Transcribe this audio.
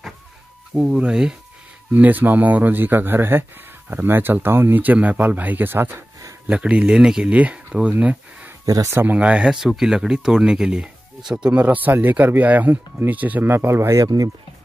पूरा ये दिनेश मामा और जी का घर है। और मैं चलता हूँ नीचे महिपाल भाई के साथ लकड़ी लेने के लिए। तो उसने ये रस्सा मंगाया है सूखी लकड़ी तोड़ने के लिए। देख सकते हो मैं रस्सा लेकर भी आया हूँ। नीचे से महिपाल भाई अपनी।